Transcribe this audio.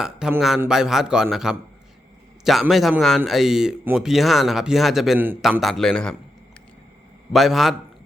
ทำงานบายพาสก่อนนะครับ จะไม่ทำงานไอโหมด P5 นะครับ P5 จะเป็นต่ำตัดเลยนะครับ บายพาส